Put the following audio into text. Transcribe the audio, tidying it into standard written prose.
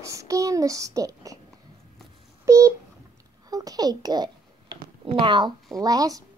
Scan the stick. Beep. Okay, good. Now, last